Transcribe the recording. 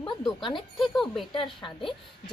বা দোকানের থেকেও বেটার স্বাদে।